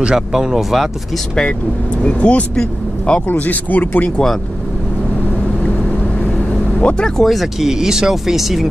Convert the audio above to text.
No Japão novato, fica esperto. Um cuspe, óculos escuro por enquanto. Outra coisa que isso é ofensivo em